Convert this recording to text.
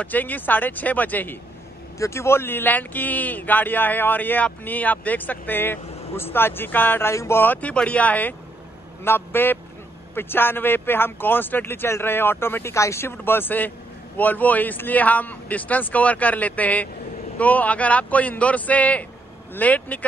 पहुंचेंगी 6:30 बजे ही, क्योंकि वो लीलैंड की गाड़ियां है। और ये अपनी आप देख सकते हैं उस्ताद जी का ड्राइविंग बहुत ही बढ़िया है। 90-95 पे हम कॉन्स्टेंटली चल रहे हैं। ऑटोमेटिक आई शिफ्ट बस है, वॉल्वो है, इसलिए हम डिस्टेंस कवर कर लेते हैं। तो अगर आपको इंदौर से लेट निकल।